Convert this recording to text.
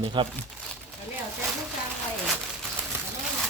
นี่ครับ ก็แล้วแต่ผู้สั่งไว้